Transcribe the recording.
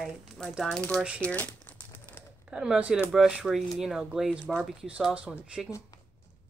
My dyeing brush here. Kind of reminds me of the brush where you glaze barbecue sauce on the chicken.